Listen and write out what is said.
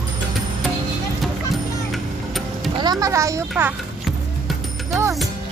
Wala, malayo pa. Doon.